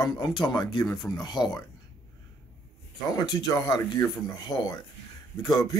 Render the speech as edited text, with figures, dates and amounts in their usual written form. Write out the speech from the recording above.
I'm talking about giving from the heart. So I'm going to teach y'all how to give from the heart, because